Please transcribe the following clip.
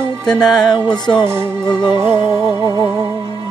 And I was all alone.